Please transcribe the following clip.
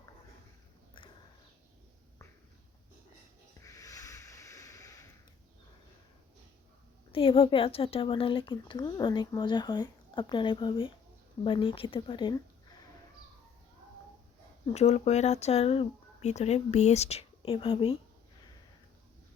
তো এভাবে আচারটা বানালে কিন্তু অনেক মজা হয়, আপনারা এভাবে বানিয়ে খেতে পারেন। জলপাইয়ের আচার ভিতরে বেস্ট এভাবেই।